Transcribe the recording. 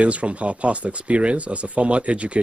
From her past experience as a former education.